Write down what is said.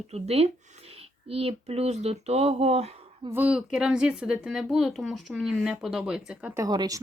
Туди. І плюс до того в керамзит садити не буду, тому що мені не подобається категорично.